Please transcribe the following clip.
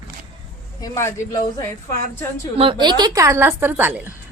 हे माझे ब्लाऊज आहेत, फार छान शिवले. मग एक एक काढलास तर चालेल.